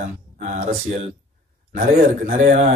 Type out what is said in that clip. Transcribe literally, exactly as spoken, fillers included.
அரசியல் நிறைய இருக்குது. நிறைய.